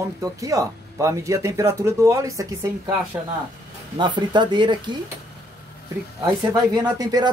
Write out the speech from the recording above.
Aqui, ó, para medir a temperatura do óleo. Isso aqui você encaixa na fritadeira aqui. Aí você vai ver na temperatura.